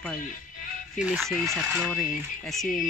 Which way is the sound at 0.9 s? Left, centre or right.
Centre.